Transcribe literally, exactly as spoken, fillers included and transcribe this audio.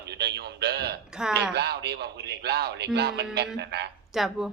อยู่เด้อโยมเด้อ ค่ะ เลขเล่าเด้ว่าคือเลขเล่าเลขเล่ามันแม่นน่ะนะ จ้ะปู่